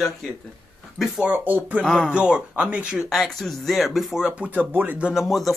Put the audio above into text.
Jacket. Before I open my door, I make sure ask who's there. Before I put a bullet down the mother.